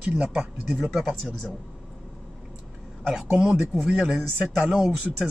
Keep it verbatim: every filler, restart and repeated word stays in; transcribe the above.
Qu'il n'a pas, de développer à partir de zéro. Alors, comment découvrir les, ces talents ou ces